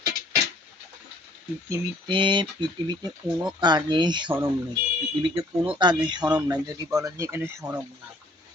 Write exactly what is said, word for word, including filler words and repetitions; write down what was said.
পৃথিবীতে পৃথিবীতে কোনো কাজে শরম নেই, পৃথিবীতে কোনো কাজে শরম নাই। যদি বলেন যে এখানে শরম নাই।